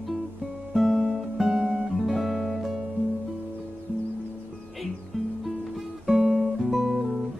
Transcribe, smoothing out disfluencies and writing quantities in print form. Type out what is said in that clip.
(no speech)